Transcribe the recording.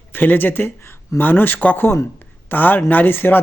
ফেলে যেতে? মানুষ কখন তার নারী সেরা।